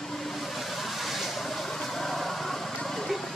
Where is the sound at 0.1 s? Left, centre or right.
Centre.